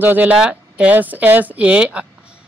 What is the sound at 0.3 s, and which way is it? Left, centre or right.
A woman's voice, centre.